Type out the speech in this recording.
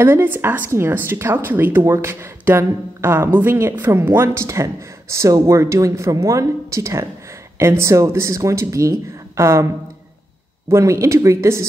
And then it's asking us to calculate the work done, moving it from 1 to 10. So we're doing from 1 to 10. And so this is going to be, when we integrate this, is